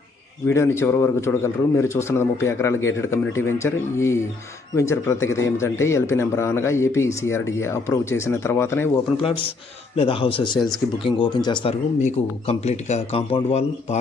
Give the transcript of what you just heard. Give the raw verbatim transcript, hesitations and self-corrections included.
వీడియోని చివరి వరకు చూడగలరు. మీరు చూస్తున్నది ముప్పై ఎకరాల gated community venture. ఈ వెంచర్ ప్రత్యేకత ఏమిటంటే ఎల్పి నెంబర్ అనగా ఏపీసీఆర్డీఏ అప్రూవ్ చేసిన తర్వాతనే ఓపెన్ ప్లాట్స్ లేదా హౌసెస్ సేల్స్కి బుకింగ్ ఓపెన్ చేస్తారు. మీకు కంప్లీట్గా కాంపౌండ్ వాల్.